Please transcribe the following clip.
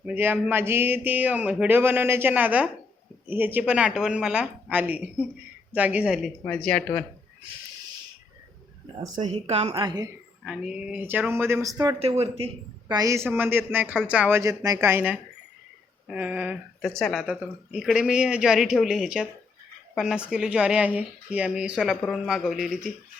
म्हणजे माझी ती व्हिडिओ बनवण्याच्या नादात ह्याची पण आठवण मला आली, जागी झाली माझी आठवण. असं हे काम आहे. आणि ह्याच्या रूममध्ये मस्त वाटते, वरती काही संबंध येत नाही, खालचा आवाज येत नाही, काही नाही. तर चला आता इकडे मी ज्वारी ठेवली, ह्याच्यात 50 किलो ज्वारी आहे, ही आम्ही सोलापूरहून मागवलेली ती.